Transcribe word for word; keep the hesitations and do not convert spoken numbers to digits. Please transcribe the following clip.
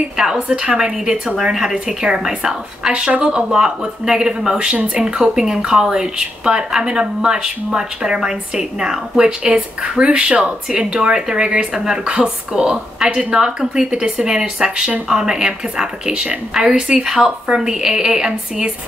That was the time I needed to learn how to take care of myself. I struggled a lot with negative emotions and coping in college, but I'm in a much, much better mind state now, which is crucial to endure the rigors of medical school. I did not complete the disadvantaged section on my AMCAS application. I received help from the A A M C's.